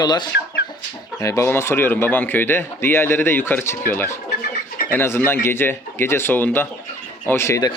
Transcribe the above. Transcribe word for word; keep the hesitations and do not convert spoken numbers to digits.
E, babama soruyorum, babam köyde. Diğerleri de yukarı çıkıyorlar. En azından gece gece soğuğunda o şeyde.